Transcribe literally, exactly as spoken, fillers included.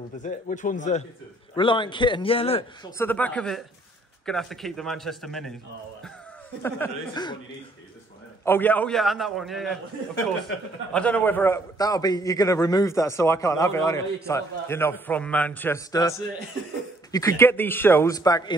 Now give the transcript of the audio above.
Is it? Which one's the Reliant Kitten? Yeah, look. So the back of it. Gonna have to keep the Manchester Mini. Oh, no, this is one you need to keep, this one, yeah. Oh yeah, oh yeah, and that one, yeah, yeah, of course. I don't know whether uh, that'll be, you're gonna remove that so I can't have it, aren't you? No, no, no, you It's like, you're not from Manchester. That's it. You could get these shells back in.